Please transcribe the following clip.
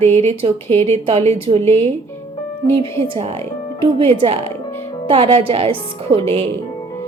চোখের তলে জ্বলে নিভে যায়, ডুবে যায়, তারা যায় স্খলে।